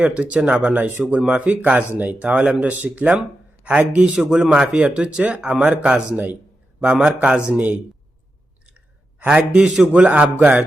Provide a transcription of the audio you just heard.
অর্থ হচ্ছে না বা নাই, সুগুল মাফি কাজ নাই। তাহলে আমরা শিখলাম হাগ্গি সুগুল মাফি অর্থ হচ্ছে আমার কাজ নাই বা আমার কাজ নেই। হাগ্গি সুগুল আবগা।